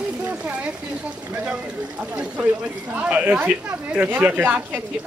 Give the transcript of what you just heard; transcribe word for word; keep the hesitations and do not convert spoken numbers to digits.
ერთი ერთი აქეთ. აქეთ.